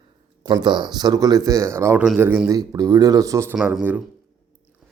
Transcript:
కొంత సరుకులు అయితే రావటం జరిగింది. ఇప్పుడు వీడియోలో చూస్తున్నారు మీరు.